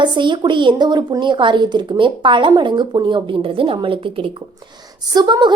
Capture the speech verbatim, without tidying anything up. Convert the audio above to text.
செய்யக்கூடிய எந்த ஒரு புண்ணிய காரியத்திற்குமே பல மடங்கு புண்ணியம் அப்படின்றது நம்மளுக்கு கிடைக்கும். சுபமுக.